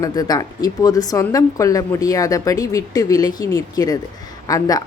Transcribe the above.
தான் இப்போது சொந்தம் கொள்ள முடியாதபடி விட்டு விலகி நிற்கிறது. அந்த.